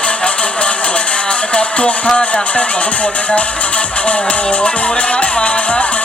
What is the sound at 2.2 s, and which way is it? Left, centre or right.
Speech, left.